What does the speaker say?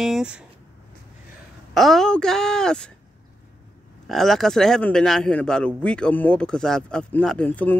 Oh, guys. Like I said, I haven't been out here in about a week or more because I've not been feeling